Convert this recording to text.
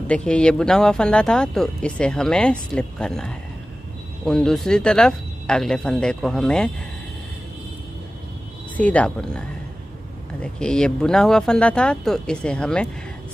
देखिए ये बुना हुआ फंदा था तो इसे हमें स्लिप करना है। उन दूसरी तरफ अगले फंदे को हमें सीधा बुनना है। देखिए ये बुना हुआ फंदा था तो इसे हमें